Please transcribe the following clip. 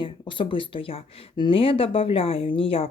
Особисто я не додаю ніяк.